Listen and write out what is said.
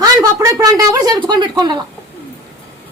కానీ అప్పుడు ఇప్పుడు అంటే కూడా చేయించుకొని పెట్టుకోండి.